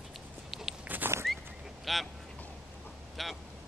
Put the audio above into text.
Come. Come.